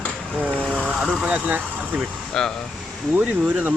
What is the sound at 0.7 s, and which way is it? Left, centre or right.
Speech, right.